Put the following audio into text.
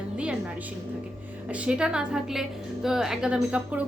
Healthy and nourishing থাকে। আর সেটা না থাকলে তো একগাদা মেকআপ করেও।